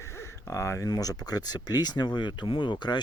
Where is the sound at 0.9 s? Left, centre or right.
Left.